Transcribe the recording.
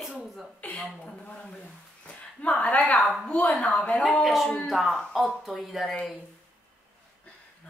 Suso. Tanto ma non vogliamo. Ma raga, buona però. Mi è piaciuta, 8 gli darei.